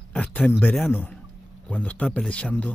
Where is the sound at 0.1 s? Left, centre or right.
Centre.